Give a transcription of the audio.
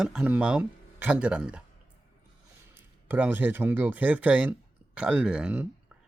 하는 마음 간절합니다. 프랑스의 종교 개혁자인 칼뱅.